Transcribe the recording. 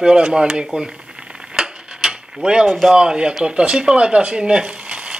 Olemaan niin kuin well done. Ja sitten mä laitan sinne.